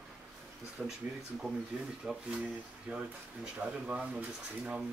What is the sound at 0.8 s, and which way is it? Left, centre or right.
Speech, right.